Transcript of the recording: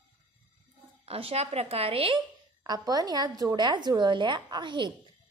अशा प्रकारे आपण या जोड्या जुळवल्या आहेत.